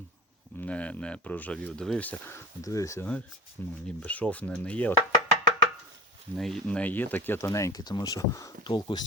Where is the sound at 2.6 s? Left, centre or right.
Left.